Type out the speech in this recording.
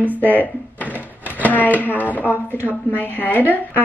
That I have off the top of my head.